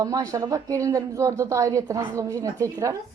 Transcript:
Maşallah bak gelinlerimiz orada da ayrıyeten hazırlamış yine tekrar.